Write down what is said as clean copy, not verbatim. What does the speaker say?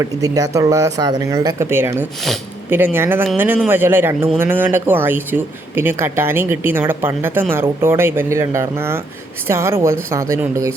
ഇതിന്റെ അകത്തുള്ള സാധനങ്ങളുടെ ഒക്കെ പേരാണ്. പിന്നെ ഞാനത് അങ്ങനെയൊന്നും വായിച്ചില്ല, 2-3 എണ്ണം കണ്ടൊക്കെ വായിച്ചു. പിന്നെ കട്ടാനയും കിട്ടി. നമ്മുടെ പണ്ടത്തെ നറൂട്ടോയുടെ ഇവൻറ്റിലുണ്ടായിരുന്ന ആ സ്റ്റാർ പോലത്തെ സാധനമുണ്ട് ഗൈസ്.